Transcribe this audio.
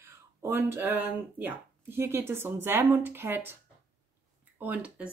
Und ja, hier geht es um Sam und Cat. Und